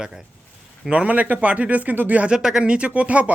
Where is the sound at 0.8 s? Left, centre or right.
Right.